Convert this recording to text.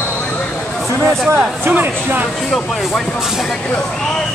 2 minutes left. 2 minutes, John. Judo player, why you don't have that grip?